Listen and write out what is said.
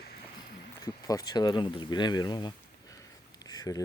Küp parçaları mıdır bilemiyorum ama şöyle.